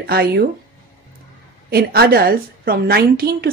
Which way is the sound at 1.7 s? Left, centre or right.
Right.